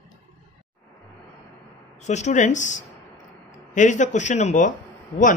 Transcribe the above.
So students, here is the question number 1.